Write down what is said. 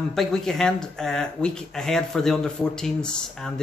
Big week ahead for the under 14s and the